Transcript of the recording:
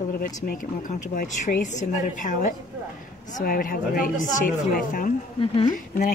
A little bit to make it more comfortable. I traced another palette so I would have the right shape for my thumb. And then I